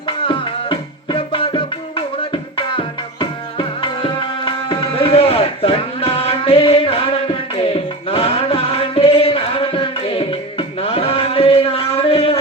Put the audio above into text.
செம்பகப்பூ உனக்கு தானம்மா. தன்னானே நானே நானானே நானே நானே நானே.